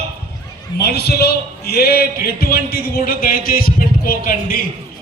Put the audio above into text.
మనసులో ఎటువంటిది కూడా దయచేసి పెట్టుకోకండి.